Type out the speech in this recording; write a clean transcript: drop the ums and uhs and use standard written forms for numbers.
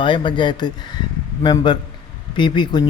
Panchayat member PP.